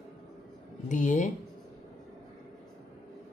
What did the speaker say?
দিয়ে।